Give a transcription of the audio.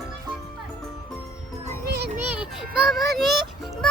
Baba.